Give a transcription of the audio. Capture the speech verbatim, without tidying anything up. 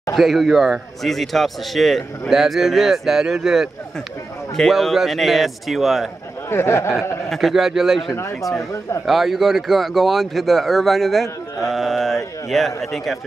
Say who you are. Z Z Top's the shit. That is it. That is it. K O N A S T Y. Congratulations. Thanks, man. Are you going to go on to the Irvine event? Uh, yeah, I think after.